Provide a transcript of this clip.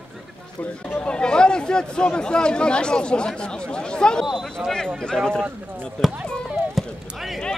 Айде, сега ти бе, сега играй. Само! Вътре.